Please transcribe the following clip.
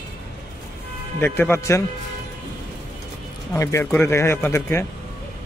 দেখতে পাচ্ছেন, আমি বের করে দেখাই আপনাদেরকে।